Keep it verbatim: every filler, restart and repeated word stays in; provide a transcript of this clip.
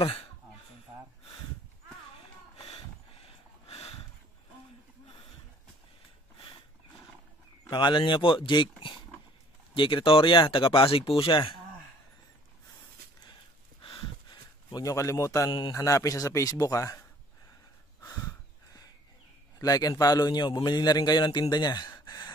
Pangalan niya po, Jake. Jake Retoria, taga Pasig po siya. Huwag niyo kalimutan hanapin siya sa Facebook ha. Like and follow niyo. Bumili na rin kayo ng tinda niya.